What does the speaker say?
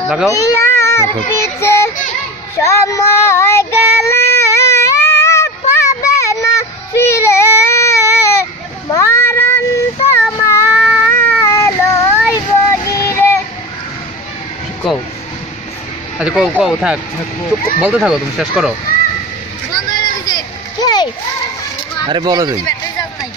লাগাও। পিছে সময় গেলে পাবে না ফিরে, মরণ তোমায় লইব গিরে। কও, আচ্ছা কও কও, থাক, বলতে থাকো, তুমি শেষ করো। কে? আরে বলো তুমি।